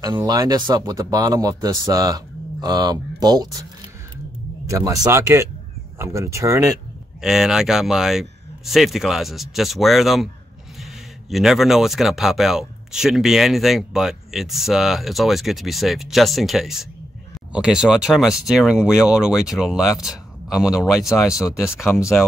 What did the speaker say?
And line this up with the bottom of this bolt. Got my socket. I'm going to turn it, and I got my safety glasses. Just wear them. You never know what's going to pop out. Shouldn't be anything, but it's always good to be safe, just in case. Okay, so I turn my steering wheel all the way to the left. I'm on the right side, so this comes out.